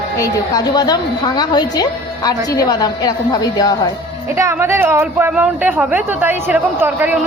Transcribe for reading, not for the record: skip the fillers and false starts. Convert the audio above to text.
এই যে কাজু বাদাম ভাঙা হয়েছে আর চিনে বাদাম এরকম ভাবেই দেওয়া হয়। এটা আমাদের অল্প অ্যামাউন্টে হবে, তো তাই সেরকম তরকারি।